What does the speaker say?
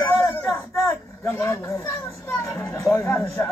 تحتك. يلا يلا يلا. طيب ماشي.